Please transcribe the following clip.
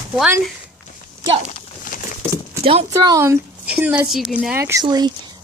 1, go. Don't throw them unless you can actually.